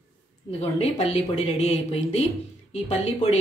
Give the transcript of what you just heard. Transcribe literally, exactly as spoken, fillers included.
ఇదిగోండి, పల్లీ పొడి రెడీ అయిపోయింది. ఈ పల్లీ పొడి.